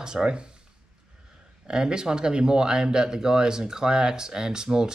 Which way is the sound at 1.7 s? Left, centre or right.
Centre.